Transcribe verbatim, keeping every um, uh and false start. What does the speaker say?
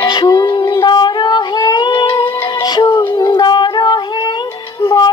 সুন্দর হে সুন্দর হে।